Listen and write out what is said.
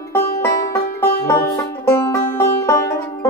Whoops.